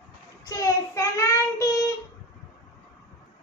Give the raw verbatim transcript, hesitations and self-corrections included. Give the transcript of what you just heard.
చేశానా ఆంటీ.